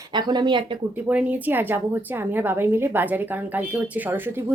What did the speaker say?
এখন আমি একটা কুর্তি পরে নিয়েছি আর যাবো হচ্ছে আমি আর বাবাই মিলে বাজারে, কারণ কালকে হচ্ছে সরস্বতী পুজো।